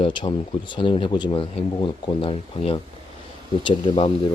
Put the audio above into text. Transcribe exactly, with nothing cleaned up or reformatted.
처음 군 선행을 해보지만 행복은 없고 날, 방향, 일자리를 마음대로.